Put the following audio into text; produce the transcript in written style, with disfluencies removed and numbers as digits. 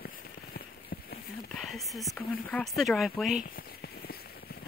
Yep, this is going across the driveway.